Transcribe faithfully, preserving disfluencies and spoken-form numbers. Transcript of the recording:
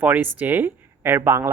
For stay এর বাংলা।